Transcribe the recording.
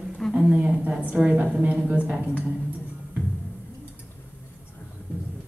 And that story about the man who goes back in time.